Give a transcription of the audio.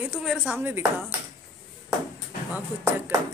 नहीं, तू मेरे सामने दिखा, वहाँ खुद चेक कर।